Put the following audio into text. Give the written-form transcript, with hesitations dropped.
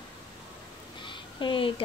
Hey.